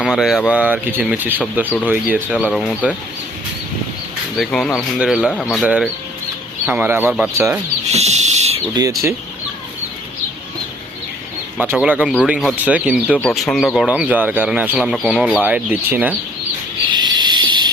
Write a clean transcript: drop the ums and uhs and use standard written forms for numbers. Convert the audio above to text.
খামারে আবার কিচিরমিচির শব্দ শুরু হয়ে গিয়েছে আল্লাহর রহমতে। দেখুন আলহামদুলিল্লাহ আমাদের খামারে আবার বাচ্চা উঠিয়েছি। বাচ্চাগুলো এখন ব্রুডিং হচ্ছে, কিন্তু প্রচণ্ড গরম, যার কারণে আসলে আমরা কোনো লাইট দিচ্ছি না।